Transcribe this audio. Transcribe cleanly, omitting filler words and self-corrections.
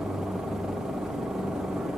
(no speech)